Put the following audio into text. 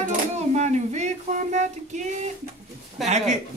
I gonna go with my new vehicle I'm about to get?